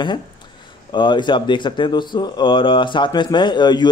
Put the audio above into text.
है, इसे आप देख सकते हैं दोस्तों। और साथ में इसमें।